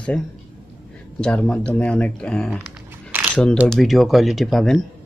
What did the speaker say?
যার মাধ্যমে অনেক সুন্দর ভিডিও কোয়ালিটি পাবেন।